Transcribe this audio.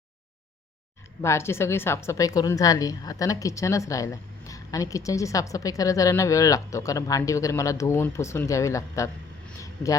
बाहेरची सगळी साफसफाई करून झाली, आता ना किचनच राहिलं आहे. आणि किचनची साफसफाई करायला जरा ना वेळ लागतो, कारण भांडी वगैरे मला धुवून पुसून घ्यावी लागतात. गॅस.